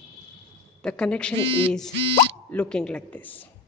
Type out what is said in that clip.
The connection is looking like this.